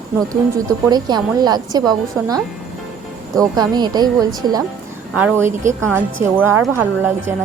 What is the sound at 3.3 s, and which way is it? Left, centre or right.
A woman's voice, centre.